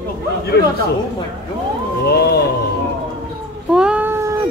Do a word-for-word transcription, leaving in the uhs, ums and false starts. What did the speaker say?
일어섰어. 와. 와.